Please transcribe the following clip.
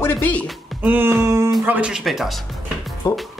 Would it be? Probably Trisha Paytas. Oh.